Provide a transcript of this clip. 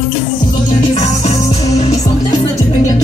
Sometimes najipiga.